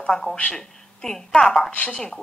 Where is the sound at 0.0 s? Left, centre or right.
Centre.